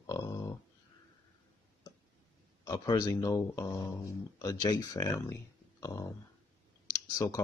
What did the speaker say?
I personally know a Jake family, so-called.